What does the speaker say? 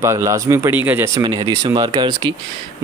पाक लाजमी पढ़िएगा, जैसे मैंने हदीस मुबारक अर्ज़ की।